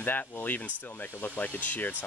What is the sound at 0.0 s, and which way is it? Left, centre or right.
Speech, left.